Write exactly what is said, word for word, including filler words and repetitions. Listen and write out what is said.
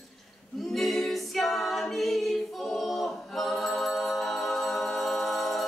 Nu ska ni få höra.